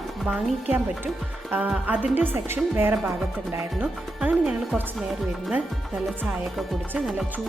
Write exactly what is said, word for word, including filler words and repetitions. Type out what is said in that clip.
വാങ്ങിക്കാൻ പറ്റും. അതിന്റെ സെക്ഷൻ വേറെ ഭാഗത്തുണ്ടായിരുന്നു. അങ്ങനെ ഞങ്ങൾ കുറച്ച് നേരം ഇരുന്ന് നല്ല ചായയൊക്കെ കുടിച്ച് നല്ല ചൂട്.